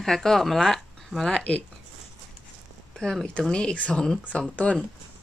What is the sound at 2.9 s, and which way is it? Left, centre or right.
Speech, centre.